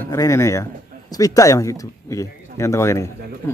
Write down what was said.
Rene ya. Swidak ya Mas itu. Iki. Yang teko kene.